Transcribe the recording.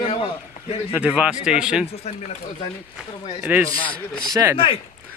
The devastation. It is said.